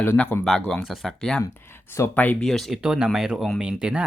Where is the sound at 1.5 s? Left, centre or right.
Left.